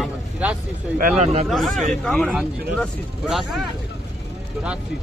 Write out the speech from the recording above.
8400। पहला नग। हाँ जी, 8400, 8400।